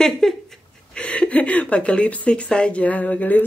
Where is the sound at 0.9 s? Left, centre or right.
Left.